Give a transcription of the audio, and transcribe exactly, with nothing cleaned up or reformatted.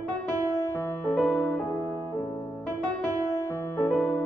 (no speech)